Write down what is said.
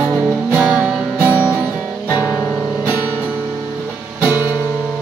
(no speech)